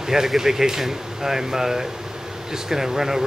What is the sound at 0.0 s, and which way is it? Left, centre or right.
Speech, centre.